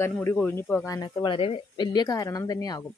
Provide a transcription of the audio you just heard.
മുടി കൊഴിഞ്ഞു പോകാനൊക്കെ വളരെ വലിയ കാരണം തന്നെയാകും.